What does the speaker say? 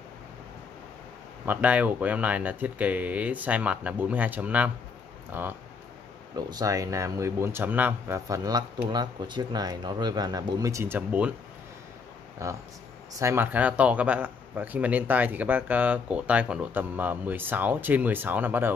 Mặt dial của em này là thiết kế size mặt là 42.5. Đó. Độ dày là 14.5 và phần lug to lug của chiếc này nó rơi vào là 49.4. Đó. Size mặt khá là to các bác ạ. Và khi mà lên tay thì các bác cổ tay khoảng độ tầm 16, trên 16 là bắt đầu.